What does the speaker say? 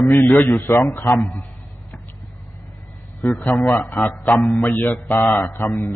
มีเหลืออยู่สองคำ คือคำว่าอกัมมยตาคำ